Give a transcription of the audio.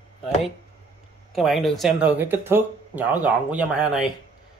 Đấy, các bạn đừng xem thường cái kích thước nhỏ gọn của Yamaha này.